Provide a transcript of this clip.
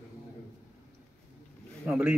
Mana.